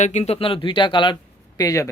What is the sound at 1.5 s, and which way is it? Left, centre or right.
Speech, left.